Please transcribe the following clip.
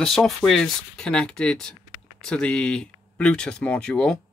The software is connected to the Bluetooth module.